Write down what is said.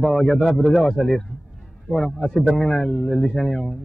Aquí atrás, pero ya va a salir. Bueno, así termina el diseño.